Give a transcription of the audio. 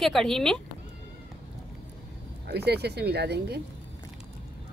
के कढ़ी में। अब इसे अच्छे से मिला देंगे।